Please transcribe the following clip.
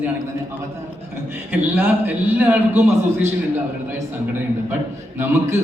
ആണെങ്കിൽ തന്നെ അവതാർ, എല്ലാവർക്കും അസോസിയേഷൻ ഉണ്ട്, അവരുടേതായ സംഘടനയുണ്ട്. ബട്ട് നമുക്ക്.